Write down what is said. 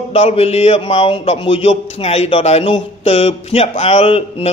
ដល់វេលាម៉ោង11យប់ថ្ងៃដដែលនោះ ទើបភ្ញាក់ផ្អើល។